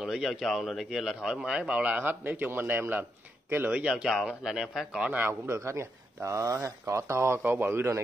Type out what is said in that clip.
Lưỡi dao tròn rồi này kia là thoải mái bao la hết. Nếu chung anh em là cái lưỡi dao tròn là anh em phát cỏ nào cũng được hết nha. Đó, cỏ to cỏ bự rồi này.